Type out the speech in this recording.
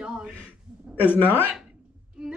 Dog. It's not?